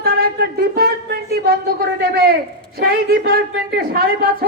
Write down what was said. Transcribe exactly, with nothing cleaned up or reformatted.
তারা একটা ডিপার্টমেন্টই বন্ধ করে দেবে। সেই ডিপার্টমেন্টে সাড়ে পাঁচ।